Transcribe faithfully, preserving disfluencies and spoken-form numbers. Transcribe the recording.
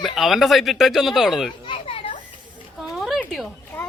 അവന്റെ സൈറ്റ് ഇട്ടേച്ച് വന്നിട്ടാ അവിടെ. കാറ് കിട്ടിയോ?